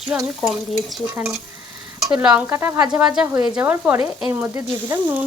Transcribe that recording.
আমি কম দিয়েছি এখানে। তো লঙ্কাটা ভাজা ভাজা হয়ে যাওয়ার পরে এর মধ্যে দিয়ে দিলাম নুন।